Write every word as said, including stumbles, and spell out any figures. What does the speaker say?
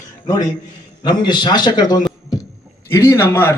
ನೋಡಿ, ನಮಗೆ ಶಾಸಕರದೊಂದು ಇಡೀ ನಮ್ಮ.